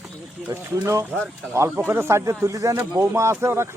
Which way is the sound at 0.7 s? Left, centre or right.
Right.